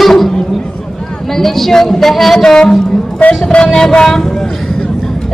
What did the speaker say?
Melnychuk, the head of Pershotravneva.